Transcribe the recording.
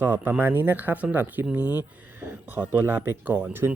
ก็ประมาณนี้นะครับสำหรับคลิปนี้ ขอตัวลาไปก่อนชื่น